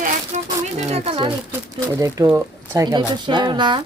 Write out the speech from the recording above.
একরকমই দুইটা কালার, একটু একটু। এটা একটু ছাই কালার, শেওলা।